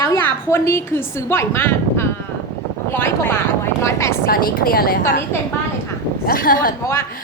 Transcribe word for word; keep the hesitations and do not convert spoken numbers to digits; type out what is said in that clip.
แล้วยาพ่นนี่คือซื้อบ่อยมาก ร้อยกว่าบาทร้อยแปดสิบ ตอนนี้เคลียร์เลยค่ะ ตอนนี้เต็มบ้านเลยค่ะฉีดพ่นเพราะว่า